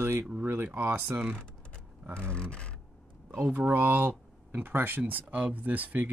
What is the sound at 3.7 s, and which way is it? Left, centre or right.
Speech, right.